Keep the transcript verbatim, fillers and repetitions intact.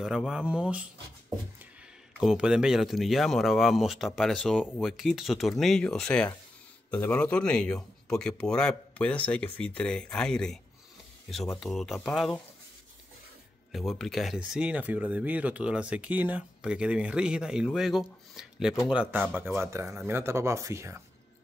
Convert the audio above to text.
Ahora vamos, como pueden ver, ya lo atornillamos. Ahora vamos a tapar esos huequitos, esos tornillos, o sea, donde van los tornillos, porque por ahí puede ser que filtre aire. Eso va todo tapado. Le voy a aplicar resina, fibra de vidrio, todas las esquinas, para que quede bien rígida. Y luego le pongo la tapa que va atrás. La misma tapa va fija.